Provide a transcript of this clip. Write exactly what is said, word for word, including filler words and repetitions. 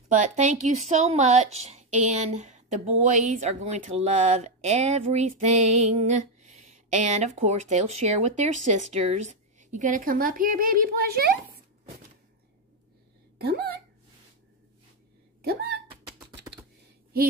But thank you so much, and the boys are going to love everything. And, of course, they'll share with their sisters. You gonna come up here, baby precious? Come on. Come on. He